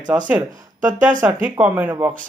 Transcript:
असेल तर त्यासाठी कॉमेंट बॉक्स.